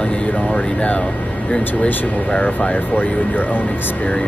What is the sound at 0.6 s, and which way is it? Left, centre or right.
Speech, left.